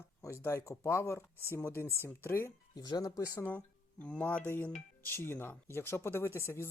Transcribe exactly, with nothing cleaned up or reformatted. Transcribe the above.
Ось Dayco Power сім один сім три, і вже написано Made in China. Якщо подивитися візуально,